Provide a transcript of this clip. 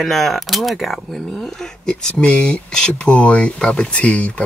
And oh, I got with me. It's me, it's your boy, Baba T.